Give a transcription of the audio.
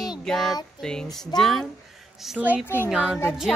Got things done. Sleeping on the job.